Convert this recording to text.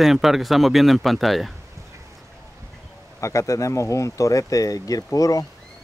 Ejemplar que estamos viendo en pantalla. Acá tenemos un torete Gyr puro.